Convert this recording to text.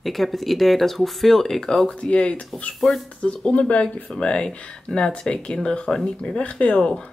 Ik heb het idee dat hoeveel ik ook dieet of sport, dat het onderbuikje van mij na 2 kinderen gewoon niet meer weg wil.